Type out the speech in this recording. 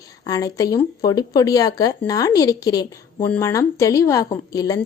அனைத்தையும் பொடி பொடியாக்க நான் இருக்கிறேன். உன் மனம் தெளிவாகும். இழந்த